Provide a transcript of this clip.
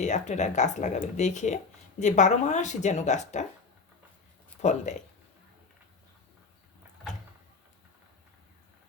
আপনারা গাছ লাগাবেন দেখে যে 12 মাস যেন গাছটা ফল দেয়।